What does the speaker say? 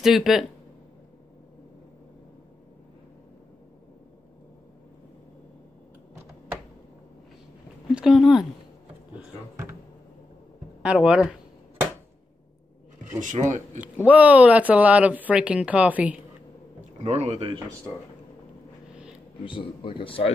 Stupid. What's going on? Let's go. Out of water. Well, should only. Whoa, that's a lot of freaking coffee. Normally they just, there's like a size.